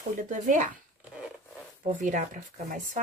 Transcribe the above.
Folha do EVA. Vou virar pra ficar mais fácil.